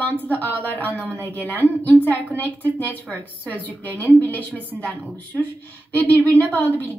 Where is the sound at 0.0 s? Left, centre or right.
Left.